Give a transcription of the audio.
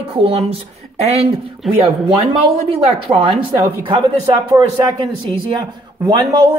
Coulombs, and we have 1 mole of electrons. Now, if you cover this up for a second, it's easier. 1 mole.